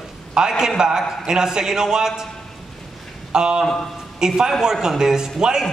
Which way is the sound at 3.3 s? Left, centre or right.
Right.